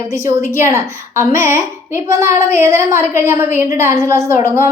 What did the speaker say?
രേവതി ചോദിക്കുകയാണ്, അമ്മേ നീ ഇപ്പോൾ നാളെ വേദന മാറിക്കഴിഞ്ഞാൽ അമ്മ വീണ്ടും ഡാൻസ് ക്ലാസ് തുടങ്ങും?